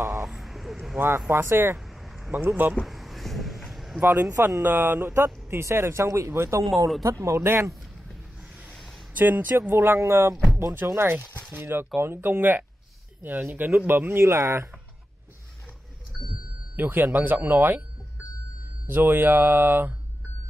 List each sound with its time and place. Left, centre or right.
0.2 s a sound: centre
0.9 s a man's voice: right
2.0 s a sound: centre
2.3 s speech: right
2.8 s vehicle: centre
4.0 s a man's voice: right
7.0 s a man's voice: right
8.6 s a sound: centre
9.1 s a man's voice: right
16.1 s vehicle: centre
16.7 s speech: right
18.9 s speech: right